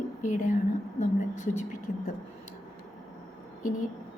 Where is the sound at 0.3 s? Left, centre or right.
Left.